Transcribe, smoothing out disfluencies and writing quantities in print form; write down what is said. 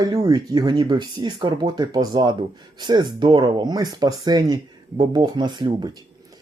Малюють його, ніби всі скорботи позаду, все здорово, ми спасені, бо Бог нас любить.